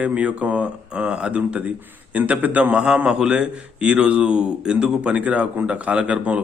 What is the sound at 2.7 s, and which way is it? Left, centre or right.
A man's voice, centre.